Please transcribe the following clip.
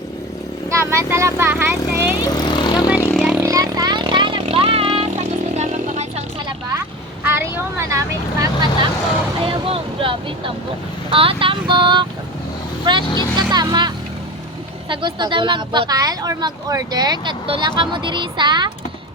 Gaman talabahan kay gabaligya sila sa talaba. Sa gusto da magbakal sang talaba, ari yung manami pagmatambok. Ay, abo, grabe, tambok. Oh, tambok. Fresh gid ka tama. Sa gusto da magbakal or mag-order, kadto lang kamo diri sa.